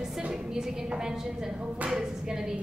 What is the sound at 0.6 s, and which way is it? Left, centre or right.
A woman's voice, centre.